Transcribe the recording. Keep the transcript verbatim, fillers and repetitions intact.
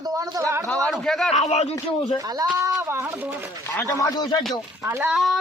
ધોવાનું તો વાહણ ખાવાનું ખેગર. આ બાજુ કેવું છે? અલા, વાહણ ધોવાનું. આ તો બાજુ છે જ જો. અલા.